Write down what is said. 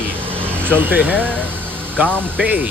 चलते हैं काम पे।